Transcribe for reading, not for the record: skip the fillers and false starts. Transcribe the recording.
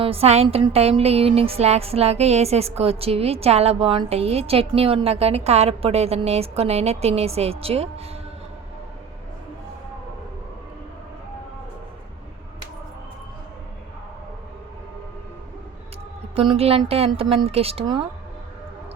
సాయంత్రం టైంలో evening snacks లాగా వేసేసుకోవచ్చు. ఇవి చాలా బాగుంటాయి. చట్నీ ఉన్నా కానీ కారపొడి ఏదన్నా వేసుకొని అయినా తినేసేయచ్చు. పునుగులు అంటే ఎంతమందికి ఇష్టమో.